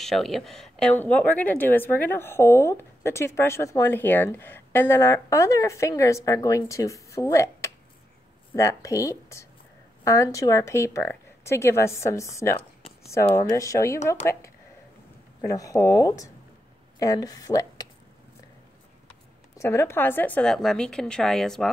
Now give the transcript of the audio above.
Show you. And what we're going to do is we're going to hold the toothbrush with one hand, and then our other fingers are going to flick that paint onto our paper to give us some snow. So I'm going to show you real quick. I'm going to hold and flick. So I'm going to pause it so that Lemmy can try as well.